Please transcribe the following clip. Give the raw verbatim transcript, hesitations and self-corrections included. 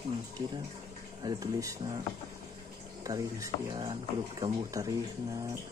Hmm, kira ada tulisna tarikh sekian, kudu kambuh tarikhna.